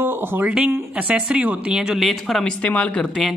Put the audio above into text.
Holding accessory होती हैं जो लेथ पर हम इस्तेमाल करते हैं।